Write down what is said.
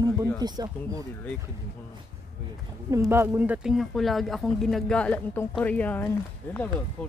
Buntis ako. 동고리 lake인지 몰라. 여기가 동고리. Nung bagong dating ako, lagi akong ginagala nitong Koreano. 옛날보다 더.